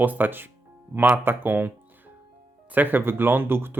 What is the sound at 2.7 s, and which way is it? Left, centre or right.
Speech, right.